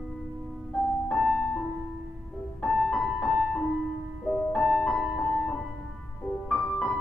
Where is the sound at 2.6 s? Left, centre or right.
Centre.